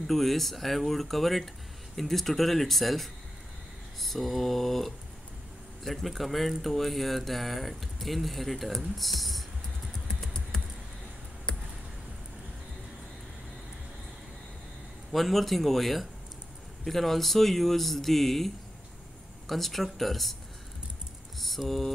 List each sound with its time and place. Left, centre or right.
0.0 s speech: centre
10.5 s computer keyboard: centre
15.1 s speech: centre
21.4 s typing: centre